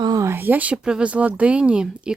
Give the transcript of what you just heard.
Я ще привезла дині і